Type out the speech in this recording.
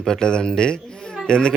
పెట్టలేదండి. ఎందుకంటే.